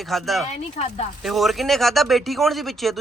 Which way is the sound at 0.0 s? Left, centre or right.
Centre.